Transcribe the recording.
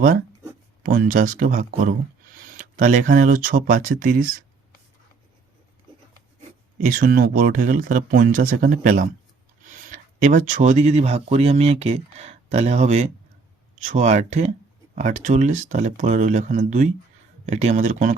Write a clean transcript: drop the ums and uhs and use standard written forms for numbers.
আবার 50কে ভাগ করব, তাহলে এখানে হলো 6 5 30, এই শূন্য উপরে উঠে গেল, তাহলে 50 এখানে পেলাম। এবার 6 দিয়ে যদি ভাগ করি আমি একে, তাহলে হবে 6 8 48, তাহলে পরে রইল এখানে 2। এটি আমাদের কোনো।